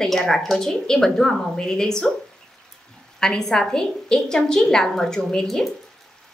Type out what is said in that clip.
તૈયાર રાખ્યો છે એ બધું આમાં ઉમેરી દઈશું. આની સાથે 1 ચમચી લાલ મરચું ઉમેરીએ.